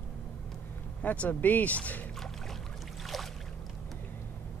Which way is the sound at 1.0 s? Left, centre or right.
Left.